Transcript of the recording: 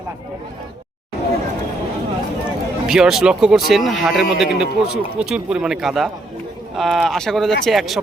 Viewers লক্ষ্য করছেন হাটের মধ্যে কিন্তু প্রচুর প্রচুর পরিমাণে কাদা। আশা করা যাচ্ছে এক সপ্তাহ।